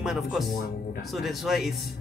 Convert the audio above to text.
Of course. Semua memudahkan. So that's why it's